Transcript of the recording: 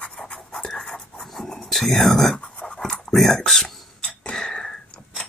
See how that reacts.